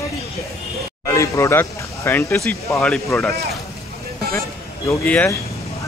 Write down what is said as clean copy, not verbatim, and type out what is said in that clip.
पहाड़ी product, fantasy पहाड़ी product जो कि है।